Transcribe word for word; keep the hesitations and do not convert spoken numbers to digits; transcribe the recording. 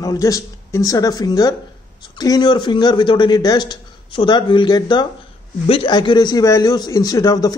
Now just insert a finger. So clean your finger without any dust so that we will get the bit accuracy values instead of the.